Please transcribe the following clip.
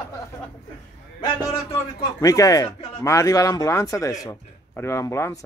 Ma allora trovi qualcuno. Michele, ma arriva l'ambulanza adesso? Arriva l'ambulanza?